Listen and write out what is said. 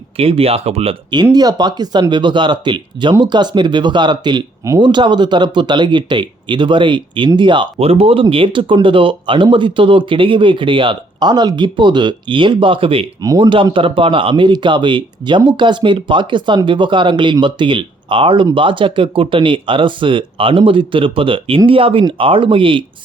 கேள்வியாக உள்ளது. இந்தியா பாகிஸ்தான் விவகாரத்தில், ஜம்மு காஷ்மீர் விவகாரத்தில் மூன்றாவது தரப்பு தலையீட்டை இதுவரை இந்தியா ஒருபோதும் ஏற்றுக்கொண்டதோ அனுமதித்ததோ கிடையவே கிடையாது. ஆனால் இப்போது இயல்பாகவே மூன்றாம் தரப்பான அமெரிக்காவை ஜம்மு காஷ்மீர் பாகிஸ்தான் விவகாரங்களின் மத்தியில் ஆளும் பாஜக கூட்டணி அரசு அனுமதித்திருப்பது இந்தியாவின் ஆளுமையை